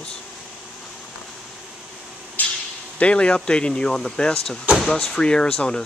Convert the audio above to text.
Daily updating you on the best of Rust-Free Arizona.